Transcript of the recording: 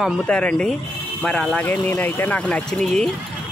అమ్ముతారండి. మరి అలాగే నేనైతే నాకు నచ్చినవి.